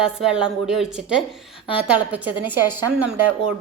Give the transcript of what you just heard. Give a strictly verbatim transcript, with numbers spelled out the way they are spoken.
Glass വെള്ളം കൂടി ഒഴിച്ചിട്ട് തിളപ്പിച്ചതിന് ശേഷം നമ്മുടെ.